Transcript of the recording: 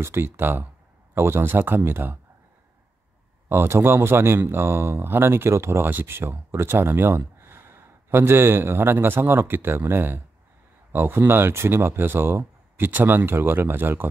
수도 있다라고 저는 생각합니다. 전광훈 목사님, 하나님께로 돌아가십시오. 그렇지 않으면 현재 하나님과 상관없기 때문에 훗날 주님 앞에서 비참한 결과를 맞이할 겁니다.